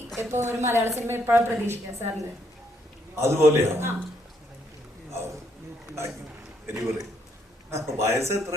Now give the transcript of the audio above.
ഇപ്പോൾ ഒരു മലയാള സിനിമ എപ്പോഴാണ് പ്രതീക്ഷിക്കുക സാറിന്? അതുപോലെയാണ്. അടിപൊളി. വയസ്സ് എത്ര?